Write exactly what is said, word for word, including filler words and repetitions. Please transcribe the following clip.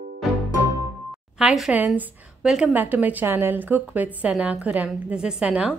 Hi friends, welcome back to my channel Cook with Sana Khurram. This is Sana.